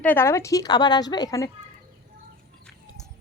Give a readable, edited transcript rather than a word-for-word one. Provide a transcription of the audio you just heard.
দাঁড়াবে, ঠিক আবার আসবে এখানে।